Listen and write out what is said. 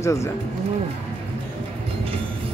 Yani. Umarım.